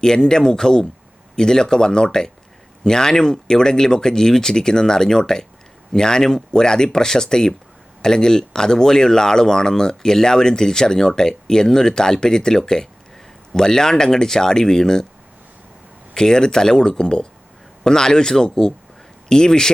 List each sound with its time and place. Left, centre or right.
0.0 s speech: centre
16.1 s speech: centre